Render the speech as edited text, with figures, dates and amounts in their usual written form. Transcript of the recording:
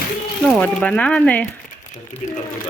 Ну от, банани. Щас тобі тато.